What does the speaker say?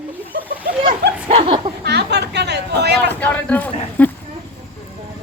ആ പടക്കാണ് പോയ പടക്കം.